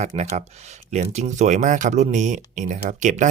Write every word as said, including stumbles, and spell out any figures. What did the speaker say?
นะครับ เหรียญจริงสวยมากครับรุ่นนี้นี่นะครับ เก็บได้